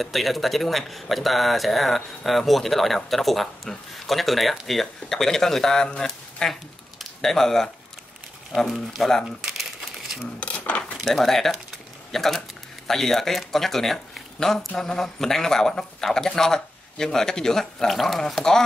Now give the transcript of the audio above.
Tùy theo chúng ta chế biến món ăn và chúng ta sẽ mua những cái loại nào cho nó phù hợp. Konjac cừ này á, thì đặc biệt ở Nhật á, người ta ăn để mà gọi là để mà diet á, giảm cân á. Tại vì cái konjac cừ này á, nó mình ăn nó vào á, nó tạo cảm giác no thôi, nhưng mà chất dinh dưỡng á, là nó không có.